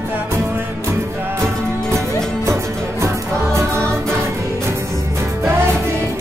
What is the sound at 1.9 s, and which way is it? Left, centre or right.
Music, right.